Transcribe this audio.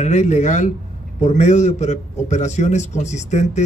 Manera ilegal por medio de operaciones consistentes.